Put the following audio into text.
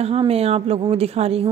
यहाँ मैं आप लोगों को दिखा रही हूँ।